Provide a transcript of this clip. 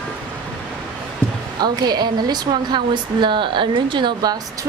Okay, and this one comes with the original box.